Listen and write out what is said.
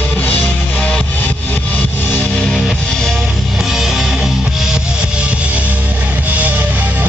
(no speech)